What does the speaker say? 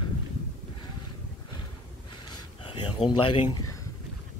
Weer een rondleiding.